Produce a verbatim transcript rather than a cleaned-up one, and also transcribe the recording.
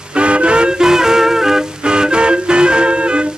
(no speech)